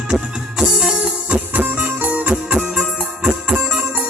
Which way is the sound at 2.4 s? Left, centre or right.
Centre.